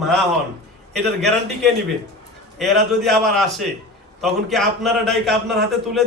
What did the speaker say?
মা হন, এটার গ্যারান্টি কে নিবে? এরা যদি আবার আসে তখন কি আপনারা ডাইকা আপনার হাতে তুলে?